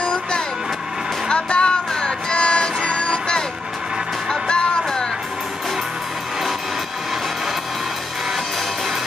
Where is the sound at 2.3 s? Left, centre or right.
Left.